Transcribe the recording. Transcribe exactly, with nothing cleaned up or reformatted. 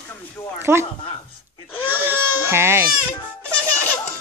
Come on. Hey.